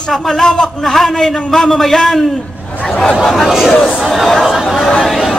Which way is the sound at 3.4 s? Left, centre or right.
Centre.